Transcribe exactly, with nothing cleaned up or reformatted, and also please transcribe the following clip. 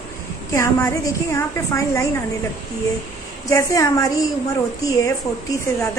कि हमारे देखिए यहाँ पे फाइन लाइन आने लगती है। जैसे हमारी उम्र होती है फोर्टी से ज़्यादा।